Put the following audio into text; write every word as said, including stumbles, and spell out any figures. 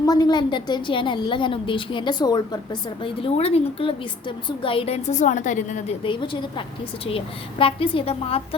നിങ്ങൾ എന്റർടൈൻ ചെയ്യാനല്ല ഞാൻ ഉദ്ദേശിക്കുന്നത്, എന്റെ സോൾ പർപ്പസ്. അപ്പോൾ ഇതിലൂടെ നിങ്ങൾക്കുള്ള വിസ്ഡംസും ഗൈഡൻസസും ആണ് തരുന്നത്. ദയവ് ചെയ്ത് പ്രാക്ടീസ് ചെയ്യുക. പ്രാക്ടീസ് ചെയ്താൽ മാത്രം.